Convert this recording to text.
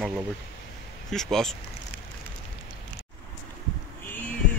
Glaube ich. Viel Spaß.